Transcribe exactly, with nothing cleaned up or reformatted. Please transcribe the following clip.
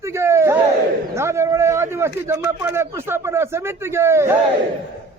ನಾಗರಹೊಳೆ ಆದಿವಾಸಿ ಧಮ್ಮಪಾಲ ಕುಸ್ತಾಪನ ಸಮಿತಿಗೆ.